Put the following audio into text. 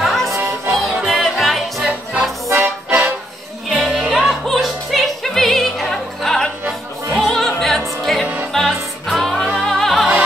Ohne Reisepass. Jeder huscht sich, wie er kann, vorwärts gemmer's an.